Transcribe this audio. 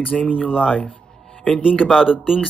Examine your life and think about the things.